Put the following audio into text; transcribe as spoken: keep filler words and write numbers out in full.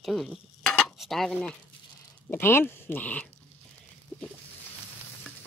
Doing? Starving the, the pan? Nah.